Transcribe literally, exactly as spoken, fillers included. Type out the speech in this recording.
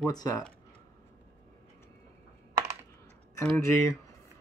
What's that? Energy.